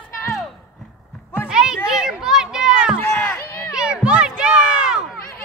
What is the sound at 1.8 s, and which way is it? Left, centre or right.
Children playing, centre.